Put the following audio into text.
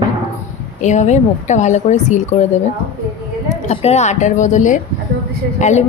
এভাবে মুখটা ভালো করে সিল করে দেবেন। আপনারা আটার বদলে।